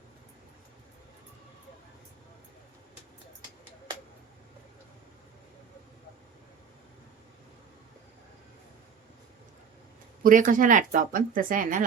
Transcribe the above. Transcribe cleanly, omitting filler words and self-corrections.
पुऱ्या कशा लाटतो आपण तसं आहे ना.